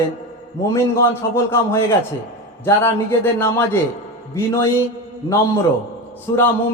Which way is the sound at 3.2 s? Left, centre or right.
Centre.